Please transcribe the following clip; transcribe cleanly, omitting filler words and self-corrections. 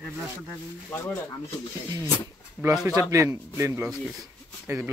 Blouse পিসটা plain blouse piece, এই যে।